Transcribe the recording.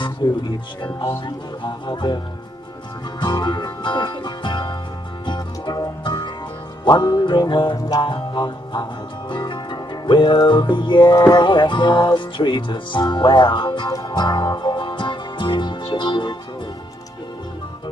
To each other, wondering aloud, will the years treat us well?